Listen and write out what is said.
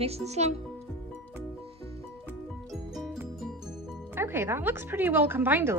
Nice and slow. Okay, that looks pretty well combined a